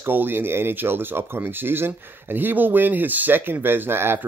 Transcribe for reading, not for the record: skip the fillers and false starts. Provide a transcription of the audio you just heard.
Goalie in the NHL this upcoming season, and he will win his second Vezina after